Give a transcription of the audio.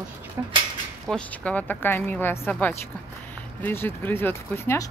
Кошечка, вот такая милая собачка. Лежит, грызет вкусняшку.